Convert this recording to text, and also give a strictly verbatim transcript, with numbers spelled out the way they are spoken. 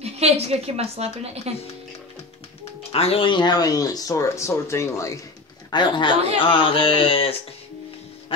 He's gonna keep my slapping it. I don't even have any sword, swords anyway. I don't have any. Oh, this.